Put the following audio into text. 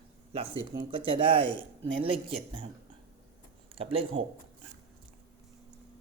หลัก10ผมก็จะได้เน้นเลข7นะครับ กับเลข6